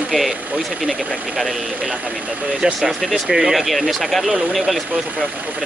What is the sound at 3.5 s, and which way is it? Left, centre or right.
Speech, centre.